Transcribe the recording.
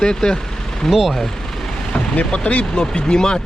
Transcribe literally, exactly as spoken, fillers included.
Ноги. Не потрібно піднімати.